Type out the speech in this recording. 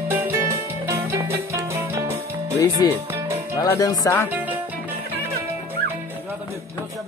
Luiz, vai lá dançar. Obrigado, amigo. Deus te abençoe.